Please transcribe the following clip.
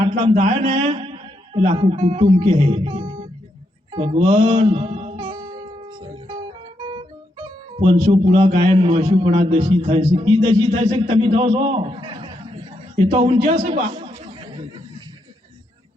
આટલામાં જાય ને એટલે આખું કુટુંબ કે ભગવાન 500 પૂળા ગાયન નોશું, પણ આ દશી થાય છે. એ દશી થાય છે કે તમે થાવ છો? એ તો ઊંઝા છે બા.